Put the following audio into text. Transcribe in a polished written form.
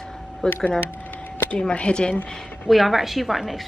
Was gonna do my head in. We are actually right next